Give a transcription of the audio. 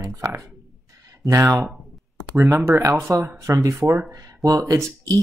Now, remember alpha from before? Well, it's